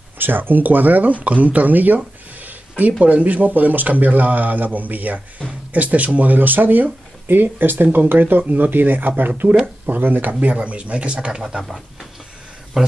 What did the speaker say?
O sea, un cuadrado con un tornillo y por el mismo podemos cambiar la bombilla. Este es un modelo Sanyo y este en concreto no tiene apertura por donde cambiar la misma, hay que sacar la tapa. Para